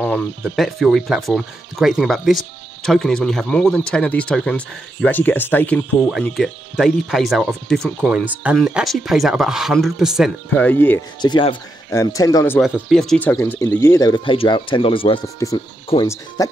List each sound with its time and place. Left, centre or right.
0.0 s speech: centre
11.1 s speech: centre
12.5 s speech: centre